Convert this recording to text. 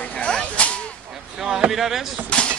Yep. Feel how heavy that is?